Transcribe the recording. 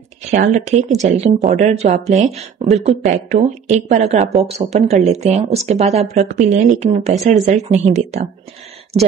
ख्याल रखें कि जेलेटिन पाउडर जो आप लें बिल्कुल पैक्ड हो। एक बार अगर आप बॉक्स ओपन कर लेते हैं उसके बाद आप रख भी लें लेकिन वो वैसा रिजल्ट नहीं देता।